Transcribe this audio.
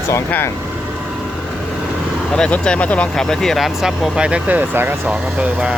สองข้าง ถ้าใครสนใจมาทดลองขับได้ที่ร้านซับโปรไฟแท็กเตอร์สาขา2อำเภอวา